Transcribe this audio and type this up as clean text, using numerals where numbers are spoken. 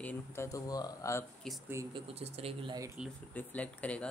Pen होता है तो वो आपकी स्क्रीन पे कुछ इस तरह की लाइट रिफ्लेक्ट करेगा।